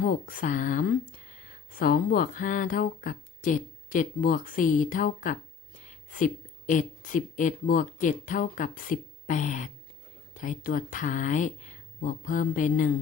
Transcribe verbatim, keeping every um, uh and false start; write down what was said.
หก สาม สองบวกห้าเท่ากับเจ็ด เจ็ดบวกสี่เท่ากับ สิบเอ็ด สิบเอ็ดบวกเจ็ดเท่ากับสิบแปด ใช้ตัวท้ายบวกเพิ่มไปหนึ่ง